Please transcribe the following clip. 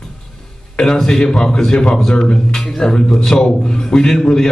And I say hip hop because hip hop is urban. Exactly. Urban, but so we didn't really have.